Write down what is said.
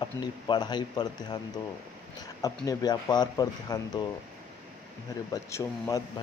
अपनी पढ़ाई पर ध्यान दो, अपने व्यापार पर ध्यान दो। मेरे बच्चों मत।